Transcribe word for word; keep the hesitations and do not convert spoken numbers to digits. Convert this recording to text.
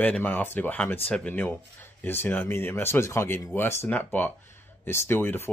Bearing in mind after they got hammered seven nil, is, you know what I mean? I mean, I suppose it can't get any worse than that, but it's still, you'd have thought.